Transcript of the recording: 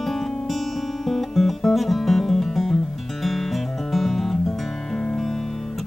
(no speech)